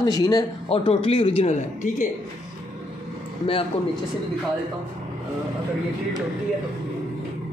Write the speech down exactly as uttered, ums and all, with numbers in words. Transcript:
Machine है और totally original है, ठीक है। मैं आपको नीचे से भी दिखा देता हूँ, अगर ये टिल्ट होती है तो।